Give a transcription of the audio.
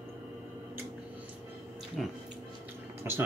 That's not.